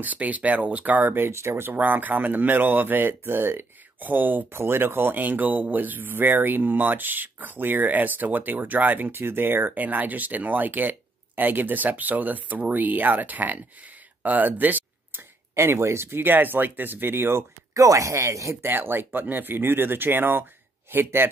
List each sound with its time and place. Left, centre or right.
0.0 s speech: right
1.8 s speech: right
9.1 s speech: right
9.8 s speech: right
15.5 s speech: right
18.6 s speech: right